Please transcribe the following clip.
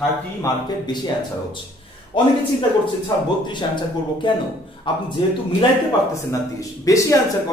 30 মার্কের বেশি অ্যান্সার হচ্ছে। অনেকে চিন্তা করছেন স্যার 32 অ্যান্সার করবো কেন? আপনি যেহেতু মিলাইতে পারতেছেন না 30, বেশি অ্যান্সার।